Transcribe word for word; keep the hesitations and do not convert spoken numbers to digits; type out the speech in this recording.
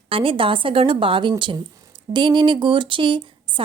అని దాసగణు భావించెను. దీనిని గూర్చి.